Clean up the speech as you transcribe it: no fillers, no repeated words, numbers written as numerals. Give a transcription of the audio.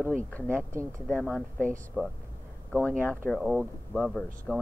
Literally connecting to them on Facebook, going after old lovers, going